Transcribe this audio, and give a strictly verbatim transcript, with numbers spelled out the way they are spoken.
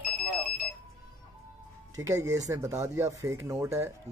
ठीक है, ये इसने बता दिया फेक नोट है।